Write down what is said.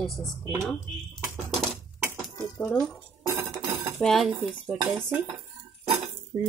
చేసేసుకున్నాం. ఇప్పుడు ప్యాన్ తీసి పెట్టేసి.